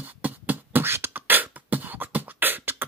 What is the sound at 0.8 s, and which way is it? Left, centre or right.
Beatboxing, right.